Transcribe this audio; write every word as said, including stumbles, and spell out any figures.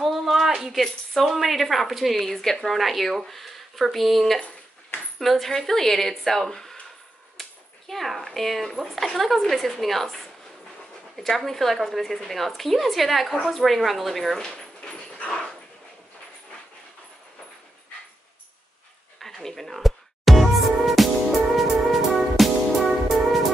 A lot. You get so many different opportunities get thrown at you for being military affiliated. So yeah, and what was, I feel like I was gonna say something else. I definitely feel like I was gonna say something else. Can you guys hear that? Coco's running around the living room. I don't even know.